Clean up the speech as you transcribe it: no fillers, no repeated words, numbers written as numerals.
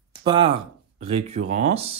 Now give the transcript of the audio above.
Par récurrence.